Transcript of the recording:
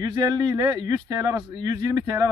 150 ile 100 TL arası, 120 TL.